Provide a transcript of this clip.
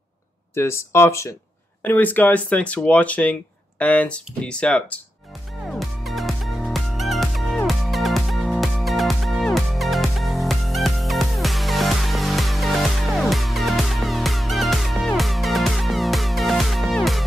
this option. Anyways guys, thanks for watching and peace out.